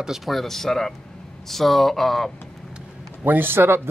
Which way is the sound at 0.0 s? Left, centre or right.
Centre.